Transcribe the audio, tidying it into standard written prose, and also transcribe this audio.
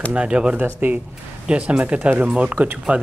करना ज़बरदस्ती, जैसे मैं कहता रिमोट को छुपा।